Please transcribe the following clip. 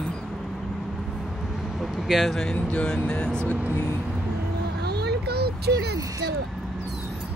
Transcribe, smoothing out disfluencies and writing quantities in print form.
Hope you guys are enjoying this with me. I want to go to the.